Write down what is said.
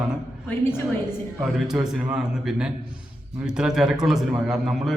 ഒരുമിച്ച് പോയൊരു സിനിമ. ഒരുമിച്ച് പോയ സിനിമ ആണ്. പിന്നെ ഇത്ര തിരക്കുള്ള സിനിമ, കാരണം നമ്മൾ.